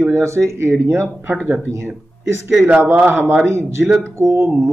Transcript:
वजह से एड़ियां फट जाती हैं। इसके अलावा हमारी जिल्द को।